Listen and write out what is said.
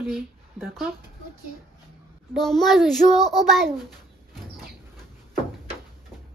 D'accord? Ok. Bon, moi, je joue au ballon.